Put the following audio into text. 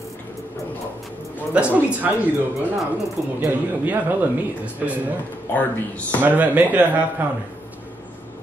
That's gonna be tiny though, bro. Nah, we're gonna put more. Yeah, we have hella meat. Let's put some more. Arby's. Matter of fact, make it a half pounder.